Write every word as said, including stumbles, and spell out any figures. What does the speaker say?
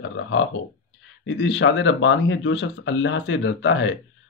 कर रहा हो। इरशाद रब्बानी है, जो शख्स अल्लाह से डरता है।